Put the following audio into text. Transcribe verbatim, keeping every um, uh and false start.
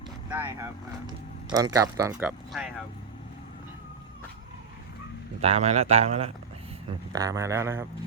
ได้ครับ ตอนกลับตอนกลับ ใช่ครับ ตามมาแล้วตามมาแล้วอืมตามมาแล้วนะครับ